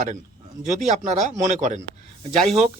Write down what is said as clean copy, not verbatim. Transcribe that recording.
পারেন যদি আপনারা মনে করেন। যাই হোক।